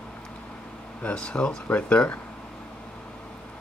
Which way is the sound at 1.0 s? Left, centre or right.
Left.